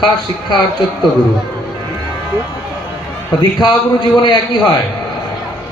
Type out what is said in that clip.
শিক্ষা আর চৈত্য গুরু। দীক্ষা গুরু জীবনে একই হয়।